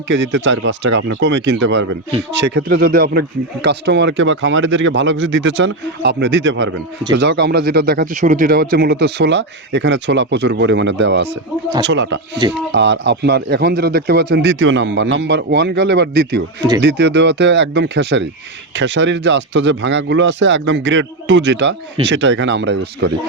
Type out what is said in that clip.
কেজিতে 4-5 টাকা আপনি কমে কিনতে পারবেন। সেক্ষেত্রে যদি আপনি কাস্টমারকে বা খামারিদেরকে ভালো কিছু দিতে চান, আপনি দিতে পারবেন। তো যাই হোক, আমরা যেটা দেখাচ্ছি শুরুতে, এটা হচ্ছে মূলত ছোলা। এখানে ছোলা প্রচুর পরিমাণে দেওয়া আছে, ছোলাটা। আর আপনার এখন যেটা দেখতে পাচ্ছেন দ্বিতীয় নাম্বার, নাম্বার 1 গেল, এবার দ্বিতীয়। দ্বিতীয় দেওয়াতে একদম খেসারির যে আস্ত যে ভাঙাগুলো আছে, একদম গ্রেড 2 যেটা, সেটা এখানে আমরা ইউজ করি।